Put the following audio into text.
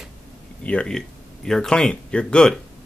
You're clean. You're good.